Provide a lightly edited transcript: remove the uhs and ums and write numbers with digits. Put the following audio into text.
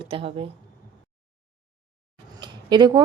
হবে। এ দেখুন।